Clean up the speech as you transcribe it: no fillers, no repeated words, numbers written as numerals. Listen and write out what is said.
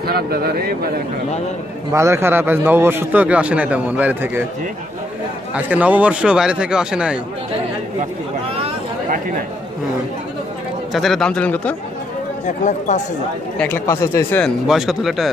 খারাপ দাদা রে, বাজার খারাপ। বাজার খারাপ, আজ নববর্ষ তো কেউ আসে নাই তেমন বাইরে থেকে। আজকে নববর্ষ, বাইরে থেকে আসে নাই। পার্টি নাই। চাচার দাম চলেন কত? 1,05,000। 1,05,000 চাইছেন। বয়স কত হলো এটা?